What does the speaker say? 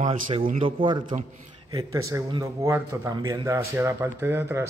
Al segundo cuarto. Este segundo cuarto también da hacia la parte de atrás.